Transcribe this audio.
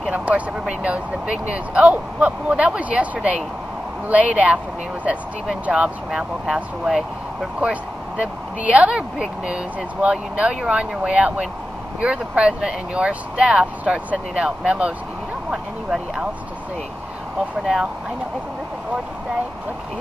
And of course, everybody knows the big news. Oh, well, that was yesterday, late afternoon, was that Steven Jobs from Apple passed away. But of course, the other big news is, well, you know you're on your way out when you're the president and your staff start sending out memos you don't want anybody else to see. Well, for now, I know, isn't this a gorgeous day? Look,